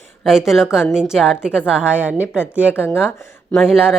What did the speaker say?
రైతులకు అందించే ఆర్థిక సహాయాన్ని ప్రత్యేకంగా మహిళా.